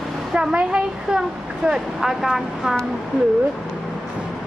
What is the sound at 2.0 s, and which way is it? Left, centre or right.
Speech, centre.